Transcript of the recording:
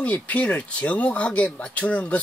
이 핀을 정확하게 맞추는 것.